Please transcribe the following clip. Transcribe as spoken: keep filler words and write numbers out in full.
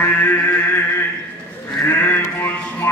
Крепость.